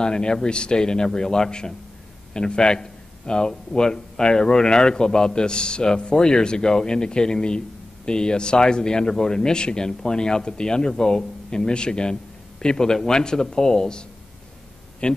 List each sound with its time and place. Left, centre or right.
0.0 s a man's voice: centre